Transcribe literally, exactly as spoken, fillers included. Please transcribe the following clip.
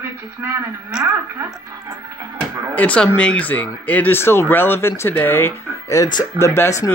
Richest man in America. It's amazing. It is still relevant today. It's the best movie.